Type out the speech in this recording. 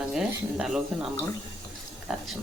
இந்த அளவுக்கு நம்ம கரைச்சி.